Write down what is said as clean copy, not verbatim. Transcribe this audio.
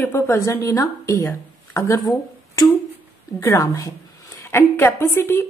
Vapour present in air अगर वो 2 ग्राम है, and capacity.